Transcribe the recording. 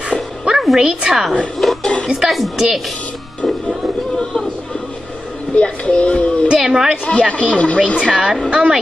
What a retard. This guy's a dick. Yucky. Damn right it's yucky, you retard. Oh my